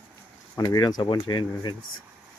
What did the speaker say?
మన వీడియోని సపోర్ట్ చేయండి ఫ్రెండ్స్.